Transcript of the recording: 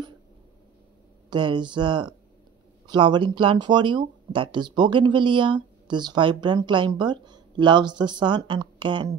There is a flowering plant for you, that is Bougainvillea. This vibrant climber loves the sun and can